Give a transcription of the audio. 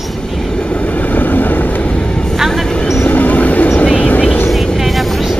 Alsjeblieft. Aandacht spoor 2, de IC-trein naar Brussel.